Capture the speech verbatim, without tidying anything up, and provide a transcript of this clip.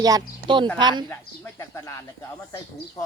หยัดต้นพันธุ์ กิตลาดนี่แหละกินมาจากตลาดแล้วก็เอามาใส่ถุงพอ